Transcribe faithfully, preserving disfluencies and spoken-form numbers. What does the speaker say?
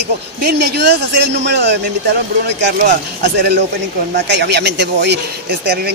Dijo: "Ven, ¿me ayudas a hacer el número?". De, me invitaron Bruno y Carlo a, a hacer el opening con Maca y obviamente voy. Este, a mí me